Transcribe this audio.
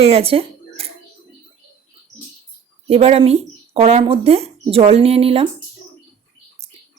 হয়ে গেছে। এবার আমি কড়ার মধ্যে জল নিয়ে নিলাম।